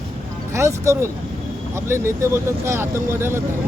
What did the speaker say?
खास करून आपले नेते बोलतात का आतंकवाद्याला धर्म.